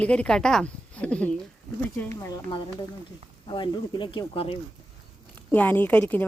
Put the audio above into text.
കരിക്കാട്ടാ. ഞാൻ ഈ കരിക്കിന്.